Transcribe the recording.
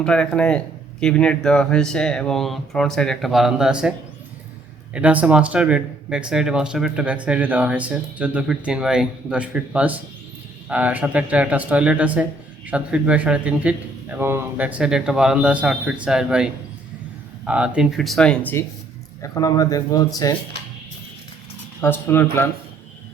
এখানে ক্যাবিনেট দেওয়া হয়েছে এবং ফ্রন্ট সাইডে একটা বারান্দা আছে। এটা হচ্ছে master bed. Back সাইডে মাস্টার বেডটা ব্যাক সাইডে দেওয়া হয়েছে, 14 fit 3 by 10 fit 5। আর সাথে একটা অ্যাটাচ টয়লেট আছে 7 feet by 3.5 fit এবং ব্যাক সাইডে একটা বারান্দা আছে 8 fit 4 by 3 fit 6 ইঞ্চি। এখন আমরা দেখব হচ্ছে first floor plan.